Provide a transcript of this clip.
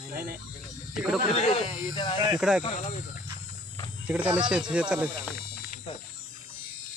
तिकडं कुठे? तिकडं आहे, तिकडे चाललं, शेत शेत चाललंय.